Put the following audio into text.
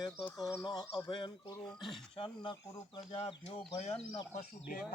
તતો ન અભયન કુરુ શન્ન કુરુ પ્રજાભ્યો ભયન પશુ.